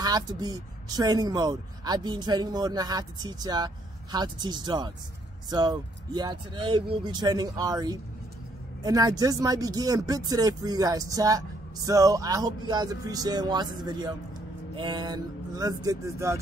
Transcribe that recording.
Have to be training mode. I be in training mode and I have to teach how to teach dogs. So yeah, today we'll be training Ari. And I just might be getting bit today for you guys, chat. So I hope you guys appreciate and watch this video. And let's get this dog.